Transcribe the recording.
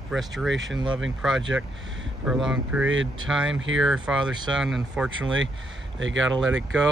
Restoration loving project for a long period of time here. Father, son, unfortunately, they got to let it go.